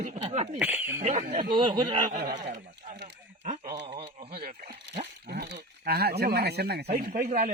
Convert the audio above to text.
చిన్నగా చిన్నగా. పైకి రాలే.